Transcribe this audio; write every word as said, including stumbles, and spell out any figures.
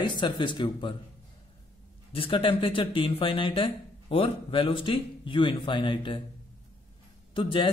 इस सरफेस के ऊपर, जिसका temperature T infinite है और velocity you infinite है। तो जैसे।